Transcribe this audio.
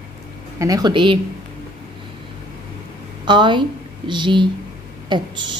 هناخد إيه؟ I G H.